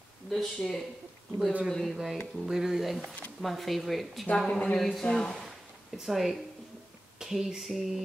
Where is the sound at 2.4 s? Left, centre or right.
Centre.